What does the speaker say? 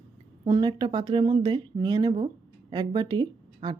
অন্য একটা পাত্রের মধ্যে নিয়ে নেব এক বাটি আটা।